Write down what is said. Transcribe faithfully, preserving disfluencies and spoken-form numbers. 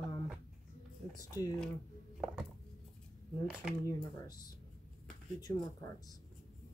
Um, let's do Notes from the Universe. Do two more cards.